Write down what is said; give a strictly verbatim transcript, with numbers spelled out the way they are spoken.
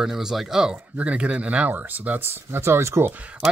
And it was like, oh, you're gonna get it in an hour. So that's, that's always cool. I